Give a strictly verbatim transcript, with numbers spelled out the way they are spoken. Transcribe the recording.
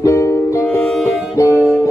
(no speech)